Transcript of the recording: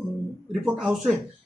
Report આવશે.